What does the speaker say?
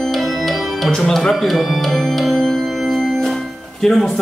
Mucho más rápido. Quiero mostrar.